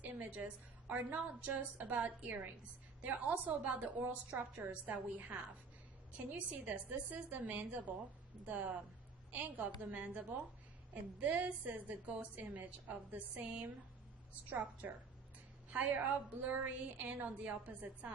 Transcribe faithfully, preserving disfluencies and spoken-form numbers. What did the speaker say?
Images are not just about earrings. They're also about the oral structures that we have. Can you see this? This is the mandible, the angle of the mandible, and this is the ghost image of the same structure. Higher up, blurry, and on the opposite side.